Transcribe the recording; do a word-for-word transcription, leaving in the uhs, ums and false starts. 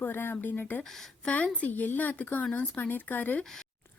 போகிறேன் அப்படின்னுட்டு ஃபேன்ஸ் எல்லாத்துக்கும் அனௌன்ஸ் பண்ணியிருக்காரு.